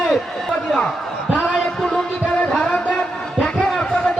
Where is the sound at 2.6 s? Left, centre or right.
Left.